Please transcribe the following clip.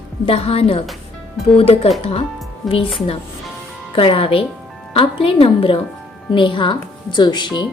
10 नग, बोधकथा 20 नग. कळावे आपले नम्र नेहा जोशी.